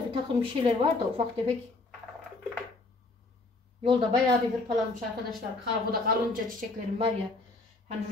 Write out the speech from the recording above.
Bir takım bir şeyler var da ufak tefek. Yolda bayağı bir hırpalanmış arkadaşlar. Kargoda kalınca çiçeklerim var ya. Hani.